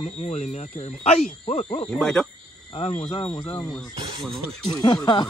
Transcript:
Hold him, I carry him. Aye! Whoa, whoa, You bite up? Almost, almost, almost. Hold it, hold it, hold it, man.